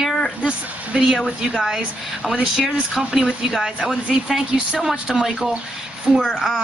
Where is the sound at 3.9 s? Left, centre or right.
Right.